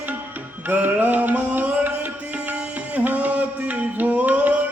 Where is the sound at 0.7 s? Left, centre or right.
Right.